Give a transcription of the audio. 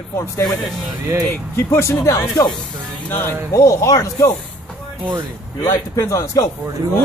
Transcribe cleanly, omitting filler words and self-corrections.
Form, stay with it. 38. Keep pushing it down. Let's go. 9. Pull hard. Let's go. 40. Your life depends on it. Let's go. 41.